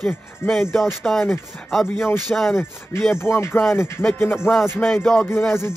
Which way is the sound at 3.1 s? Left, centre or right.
Left.